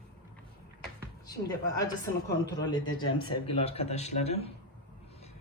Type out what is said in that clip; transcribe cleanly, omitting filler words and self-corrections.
Şimdi acısını kontrol edeceğim sevgili arkadaşlarım.